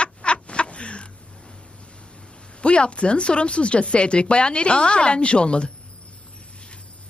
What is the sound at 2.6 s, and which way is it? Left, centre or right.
Speech, left.